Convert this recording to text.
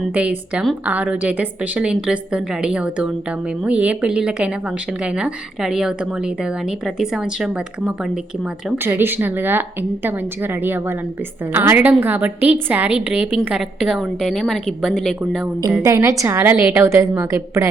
అంతే ఇష్టం. ఆ రోజు అయితే స్పెషల్ ఇంట్రెస్ట్తో రెడీ అవుతూ ఉంటాం మేము. ఏ పెళ్ళిళ్ళకైనా ఫంక్షన్కైనా రెడీ అవుతామో లేదో కానీ ప్రతి సంవత్సరం బతుకమ్మ పండుగకి మాత్రం ట్రెడిషనల్గా ఎంత మంచిగా రెడీ అవ్వాలనిపిస్తుంది. ఆడడం కాబట్టి శారీ డ్రేపింగ్ కరెక్ట్గా ఉంటేనే మనకి ఇబ్బంది లేకుండా ఉంటుంది. ఎంతైనా చాలా లేట్ అవుతుంది మాకు ఎప్పుడైనా.